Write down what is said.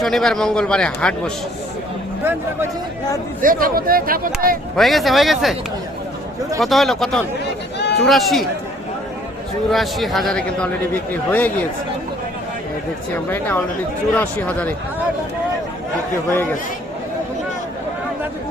শনিবার মঙ্গলবারে হাট বসে। হয়ে গেছে, হয়ে গেছে। কত হলো? কত হলো? 84। 84,000-এ কিন্তু অলরেডি বিক্রি হয়ে গিয়েছে। দেখছি আমরা, এটা অলরেডি 84,000-এ বিক্রি হয়ে গেছে।